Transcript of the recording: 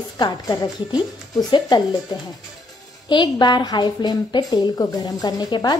काट कर रखी थी उसे तल लेते हैं। एक बार हाई फ्लेम पे तेल को गरम करने के बाद।